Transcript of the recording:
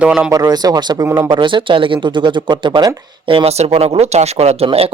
দেওয়া নাম্বার রয়েছে, WhatsApp imo number রয়েছে, চাইলে কিন্তু যোগাযোগ করতে পারেন এই মাছের পোনাগুলো চাষ করার জন্য।